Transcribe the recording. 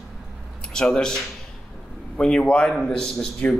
So there's, when you widen this Duke